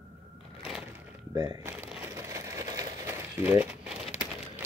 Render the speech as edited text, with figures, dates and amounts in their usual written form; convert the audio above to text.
Bag. See that?